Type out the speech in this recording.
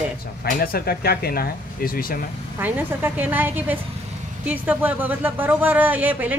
अच्छा, फाइनेंसर का क्या कहना है इस विषय में? फाइनेंसर का कहना है कि बस किस्त मतलब बरोबर ये पहले।